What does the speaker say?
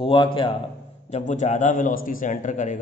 हुआ क्या, जब वो ज़्यादा वेलोसिटी से एंटर करेगा।